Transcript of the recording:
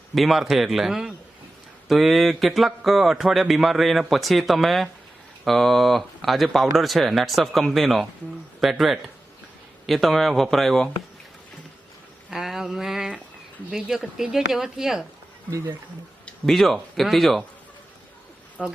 બીમાર થઈ એટલે. તો એ કેટલાક અઠવાડિયા બીમાર રહીને પછી તમે આ જે પાવડર છે નેટસર્ફ કંપનીનો પેટવેટ, એ તમે વપરાયો? આ મેં બીજો કે ત્રીજો જેવો થયો. બીજો કે ત્રીજો?